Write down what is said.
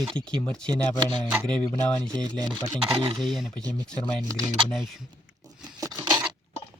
તીખી મરચીને આપણે ગ્રેવી બનાવવાની છે, એટલે એનું કટિંગ કરીએ છીએ અને પછી મિક્સરમાં એની ગ્રેવી બનાવીશું.